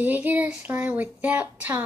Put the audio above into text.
You get a slime without.